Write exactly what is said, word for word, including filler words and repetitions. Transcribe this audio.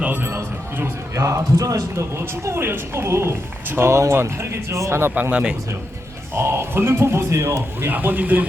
나오세요, 나오세요. 이쪽으로 오세요. 야, 도전하신다고. 축구부래요, 축구부. 축구부는 정원 좀 다르겠죠. 산업박람회. 보세요. 어, 걷는 폼 보세요. 우리 아버님들의.